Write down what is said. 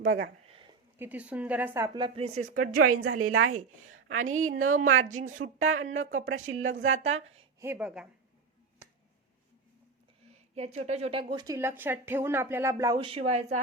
बघा किती सुंदर असा आपला princess cut join झालेला आहे आणि न मार्जिन सुट्टा न कपडा शिल्लक जाता. हे बघा, या छोट्या छोट्या गोष्टी लक्षात ठेवून आपल्याला ब्लाऊज शिवायचा.